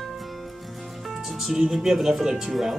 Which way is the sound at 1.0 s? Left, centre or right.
Centre.